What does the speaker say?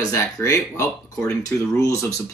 Does that create? Well, according to the rules of supply